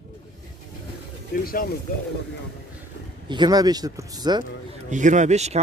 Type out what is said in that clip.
Kelishamizda oladigan. 25 deb turibsiz a? 25.